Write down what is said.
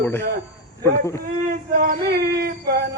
समीपन.